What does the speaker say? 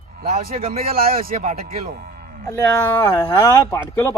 લાવશે, ગમે તે લાવ્યો હશે ભાટકેલો. અલ્યા હા, પાટકેલો.